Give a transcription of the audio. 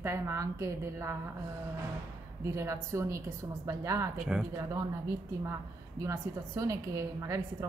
Tema anche di relazioni che sono sbagliate, quindi della donna vittima di una situazione che magari si trova.